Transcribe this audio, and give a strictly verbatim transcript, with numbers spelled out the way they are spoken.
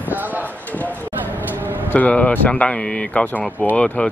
这个相当于高雄的驳二特。